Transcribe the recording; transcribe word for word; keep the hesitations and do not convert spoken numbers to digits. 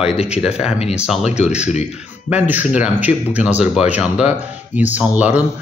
Ayda iki dəfə həmin insanla görüşürük. Mən düşünürəm ki, bu gün Azərbaycanda insanların